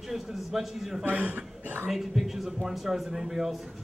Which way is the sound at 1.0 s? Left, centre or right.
Right.